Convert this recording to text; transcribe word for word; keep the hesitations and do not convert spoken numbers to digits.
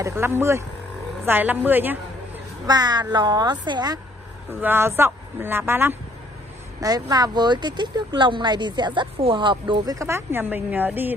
Được năm mươi, dài năm mươi nhá. Và nó sẽ rộng là ba mươi lăm. Đấy, và với cái kích thước lồng này thì sẽ rất phù hợp đối với các bác nhà mình đi.